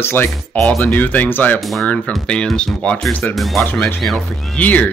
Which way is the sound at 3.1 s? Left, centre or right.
Left.